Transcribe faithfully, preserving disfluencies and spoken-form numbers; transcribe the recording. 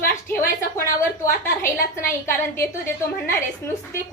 विश्वास ठेवायचा कोणावर तो आता राहिलाच नाही, कारण देतो देतो म्हणणारेच नुसते.